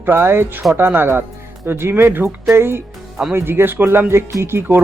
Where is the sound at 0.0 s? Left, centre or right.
Right.